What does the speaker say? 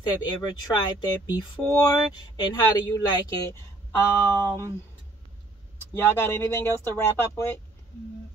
Have ever tried that before, and how do you like it? Y'all got anything else to wrap up with?